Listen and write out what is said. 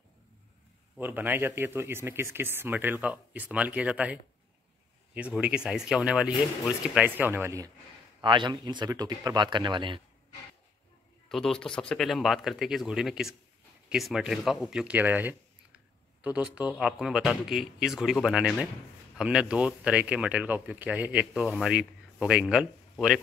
और बनाई जाती है तो इसमें किस किस मटेरियल का इस्तेमाल किया जाता है, इस घोड़ी की साइज़ क्या होने वाली है और इसकी प्राइस क्या होने वाली है, आज हम इन सभी टॉपिक पर बात करने वाले हैं। तो दोस्तों सबसे पहले हम बात करते हैं कि इस घोड़ी में किस किस मटेरियल का उपयोग किया गया है। तो दोस्तों आपको मैं बता दूं कि इस घोड़ी को बनाने में हमने दो तरह के मटेरियल का उपयोग किया है। एक तो हमारी हो गई इंगल और एक